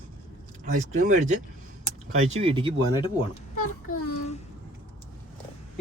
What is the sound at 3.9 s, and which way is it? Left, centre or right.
Speech, left.